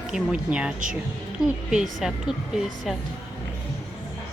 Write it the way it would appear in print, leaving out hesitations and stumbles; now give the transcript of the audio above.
Такі моднячі. Тут 50, тут 50.